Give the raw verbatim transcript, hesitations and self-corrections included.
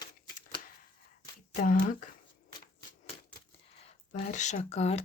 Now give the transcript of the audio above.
І так, перша карта.